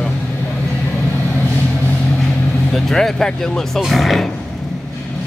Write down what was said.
The dread pack just looks so sick.